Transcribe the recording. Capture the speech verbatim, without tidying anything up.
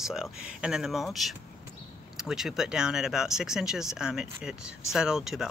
Soil. And then the mulch, which we put down at about six inches, um, it, it settled to about